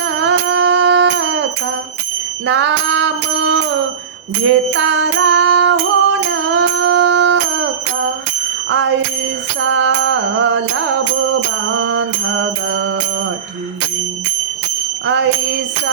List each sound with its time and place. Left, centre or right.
0.3 s a sound: right
2.5 s music: right
9.6 s music: right